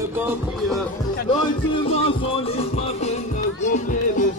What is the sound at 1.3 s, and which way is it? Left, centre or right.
Music, centre.